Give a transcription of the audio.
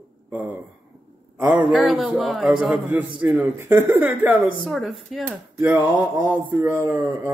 Our roads have just, you know, kind of... Sort of, yeah. Yeah, all throughout our